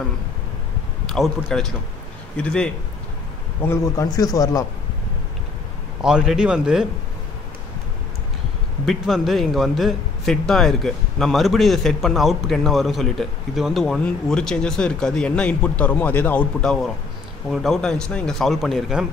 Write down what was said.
Output கிடச்சிடும். இதுவே உங்களுக்கு ஒரு கன்ஃபியூஸ் வரலாம். ஆல்ரெடி வந்து பிட் வந்து இங்கே வந்து செட் தான் இருக்குது, நான் மறுபடியும் இதை செட் பண்ண அவுட்புட் என்ன வரும்னு சொல்லிட்டு. இது வந்து ஒரு சேஞ்சஸும் இருக்காது, என்ன இன்புட் தருமோ அதே தான் அவுட்புட்டாக வரும். உங்களுக்கு டவுட் ஆயிருந்துச்சுன்னா இங்கே சால்வ் பண்ணியிருக்கேன்.